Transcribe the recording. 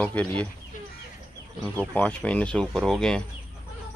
के लिए। उनको 5 महीने से ऊपर हो गए हैं।